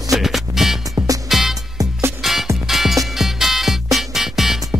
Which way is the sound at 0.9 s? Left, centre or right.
Right.